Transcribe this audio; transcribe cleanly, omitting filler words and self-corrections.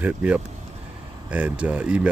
Hit me up and email.